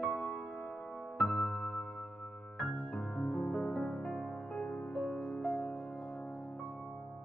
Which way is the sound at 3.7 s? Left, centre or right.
Left.